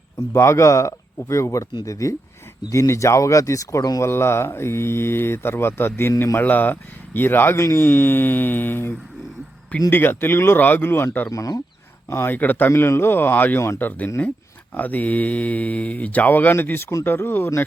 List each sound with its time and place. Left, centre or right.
0.3 s speech: left
4.0 s speech: left
7.6 s speech: left
7.9 s speech: left
11.3 s speech: left
12.0 s speech: left
12.3 s speech: left
12.7 s speech: left